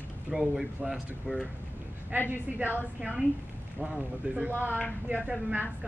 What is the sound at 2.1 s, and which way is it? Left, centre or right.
Speech, right.